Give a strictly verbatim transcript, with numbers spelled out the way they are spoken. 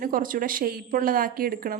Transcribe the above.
കുറച്ചുകൂടെ ഷേപ്പുള്ളതാക്കി എടുക്കണം.